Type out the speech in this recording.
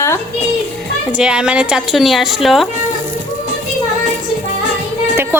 যে আইমানের চাচু নিয়ে আসলো।